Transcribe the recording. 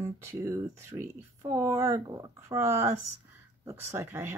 2, 3, 4, go across. Looks like I